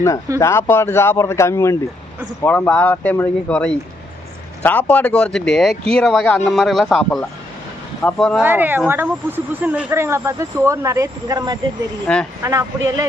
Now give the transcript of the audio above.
என்ன சாப்பாடு சாப்பிட்றது கம்மி பண்ணிட்டு உடம்பு ஆட்டோமேட்டிக்காக குறையும். சாப்பாடு குறைச்சிட்டு கீரை வகை அந்த மாதிரிலாம் சாப்பிட்லாம். அப்புறம் உடம்பு புசு புசுன்னு இருக்கிறவங்கள பார்த்தா சோறு நிறைய திங்கிற மாதிரி தான் தெரியும். ஆ. ஆனா அப்படியெல்லாம்.